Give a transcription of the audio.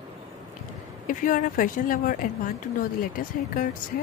If you are a fashion lover and want to know the latest haircuts, hair